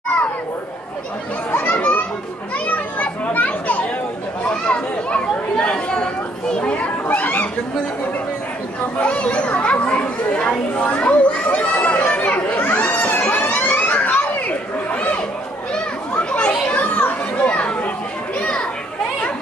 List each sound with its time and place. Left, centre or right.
1.5 s children playing: left
4.6 s chatter: left
6.6 s children playing: left
7.1 s chatter: left
9.0 s children playing: left
12.1 s chatter: left
13.3 s a sound: left
15.7 s children playing: left